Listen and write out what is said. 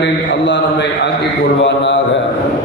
அல்லாஹ் நம்மை ஆக்கிக் கொள்வானாக.